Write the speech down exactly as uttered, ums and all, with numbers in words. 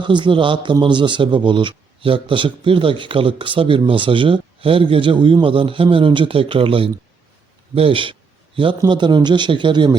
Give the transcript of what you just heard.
Hızlı rahatlamanıza sebep olur. Yaklaşık bir dakikalık kısa bir masajı her gece uyumadan hemen önce tekrarlayın. beş. Yatmadan önce şeker yemeyin.